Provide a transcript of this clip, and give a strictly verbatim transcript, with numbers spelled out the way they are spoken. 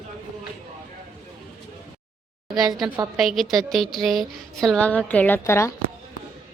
Guys, ನಮ್ಮ ಪಪ್ಪಾಯಿಗೆ ತತ್ತಿ tray ಸಲುವಾಗ ಕೇಳತ್ತಾರ.